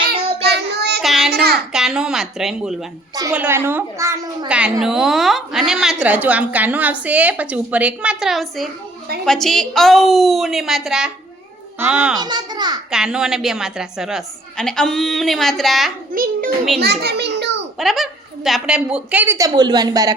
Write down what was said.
કાનો, કાનો માત્ર એમ બોલવાનું. શું બોલવાનું? કાનો અને માત્ર. જો આમ કાનો આવશે, પછી ઉપર એક માત્રા આવશે, પછી ઔ ની માત્રા. હા, કાનો અને બે માત્રા, સરસ. અને અમની માત્રા મીંડું. બરાબર. તો આપણે કઈ રીતે બોલવાની બાળક?